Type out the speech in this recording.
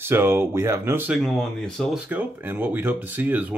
So we have no signal on the oscilloscope, and what we'd hope to see is